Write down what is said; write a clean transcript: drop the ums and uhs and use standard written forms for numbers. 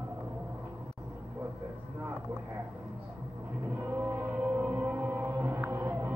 But that's not what happens.